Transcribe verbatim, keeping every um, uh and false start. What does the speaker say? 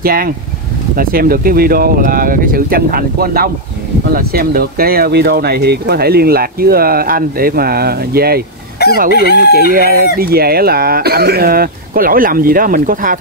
Trang là xem được cái video là cái sự chân thành của anh Đông, nó là xem được cái video này thì có thể liên lạc với anh để mà về. Nhưng mà ví dụ như chị đi về là anh có lỗi lầm gì đó mình có tha.